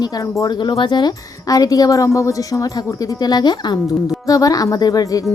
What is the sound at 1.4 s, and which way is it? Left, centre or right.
Speech, left.